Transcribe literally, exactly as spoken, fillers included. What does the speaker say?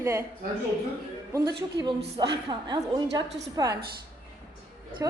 Sen de otur. Bunu da çok iyi bulmuşsun Hakan. Yalnız oyuncakçı süpermiş.